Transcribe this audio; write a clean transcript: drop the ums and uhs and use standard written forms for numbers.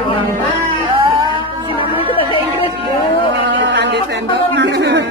Cinnamon itu bahasa Inggris, Bu. Bukan di sendok.